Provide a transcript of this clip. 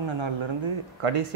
நாள்லேருந்து கடைசி.